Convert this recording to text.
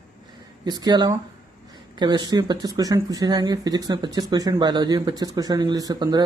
इसके अलावा केमिस्ट्री में 25 क्वेश्चन पूछे जाएंगे, फिजिक्स में 25 क्वेश्चन, बायोलॉजी में 25 क्वेश्चन, इंग्लिश में 15,